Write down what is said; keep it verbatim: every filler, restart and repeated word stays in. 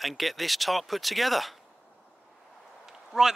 and get this tarp put together. Right.